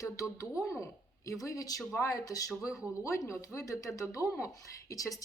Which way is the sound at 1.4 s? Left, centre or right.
Left.